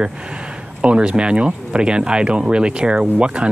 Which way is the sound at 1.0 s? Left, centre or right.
Centre.